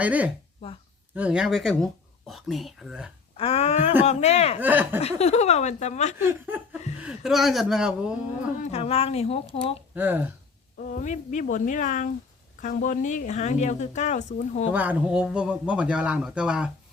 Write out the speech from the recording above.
เด้ ว่า เออย่างไปใกล้หูออกแน่เลย ออกแน่ ว่ามันจะมา ระวังจัดไหมครับโอ้ ข้างล่างนี่66 เออ โอ้มีบนมีล่าง ข้างบนนี่หางเดียวคือ906 แต่ว่าอันโหบ่มันจะล่างหรอกแต่ว่า